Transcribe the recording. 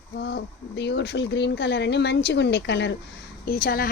Wow, beautiful green colour అండి, మంచిగా ఉండే కలర్ ఇది చాలా.